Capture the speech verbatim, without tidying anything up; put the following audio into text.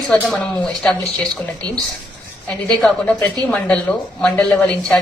వద్ద మనము ఎస్టాబ్లిష్ చేసుకున్న టీమ్స్. అండ్ ఇదే కాకుండా ప్రతి మండల్లో మండల్ లెవెల్ ఇన్ఛార్జ్.